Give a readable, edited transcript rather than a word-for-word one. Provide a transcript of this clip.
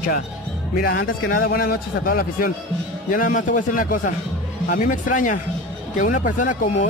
Mira, antes que nada, buenas noches a toda la afición. Yo nada más te voy a decir una cosa. A mí me extraña que una persona como